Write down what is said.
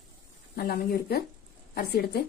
நல்லா அமைங்கி இருக்கு. அரிசி எடுத்து.